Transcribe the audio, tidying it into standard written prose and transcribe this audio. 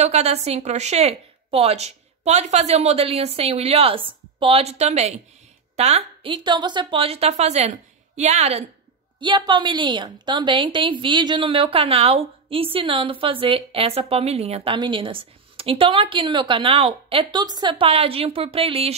O cadastrinho em crochê? Pode. Pode fazer o modelinho sem o ilhós? Pode também, tá? Então, você pode estar fazendo. Yara, e a palmilhinha? Também tem vídeo no meu canal ensinando a fazer essa palmilhinha, tá, meninas? Então, aqui no meu canal, é tudo separadinho por playlist.